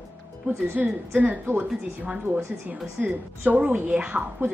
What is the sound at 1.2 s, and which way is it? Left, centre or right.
Speech, right.